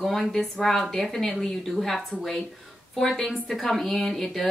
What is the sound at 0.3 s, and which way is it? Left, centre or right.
Speech, centre.